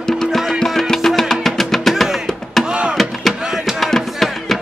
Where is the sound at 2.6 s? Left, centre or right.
Centre.